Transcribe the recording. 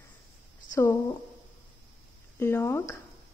So log.